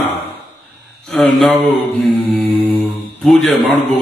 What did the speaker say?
ನಾವು ಪೂಜೆ ಮಾಡಬಹುದು.